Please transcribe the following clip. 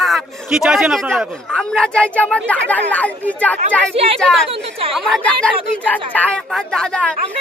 কি চাইছেন আপনারা এখন? আমরা চাইছি আমার দাদার লাশ বিচার চাই, বিচার। আমার দাদার বিচার চাই, আমার দাদার।